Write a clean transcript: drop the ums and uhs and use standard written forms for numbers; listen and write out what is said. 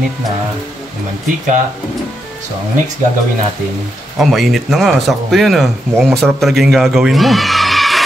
Init na yung mantika. So, ang next gagawin natin. Ah, mainit na nga. Sakto yan ah. Mukhang masarap talaga yung gagawin mo.